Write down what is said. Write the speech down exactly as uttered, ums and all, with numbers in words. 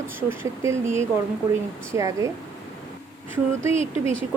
সর্ষের তেল দিয়ে গরম করে নিচ্ছি আগে। শুরুতেই একটু বেশি।